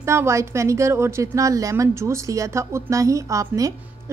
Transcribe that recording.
जितना white vinegar और जितना लेमन जूस लिया था उतना ही आपने।